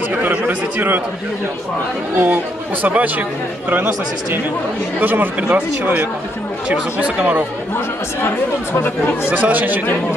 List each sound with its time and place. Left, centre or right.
0.1 s speech: right
2.1 s speech: right
8.8 s speech: left
9.3 s speech: right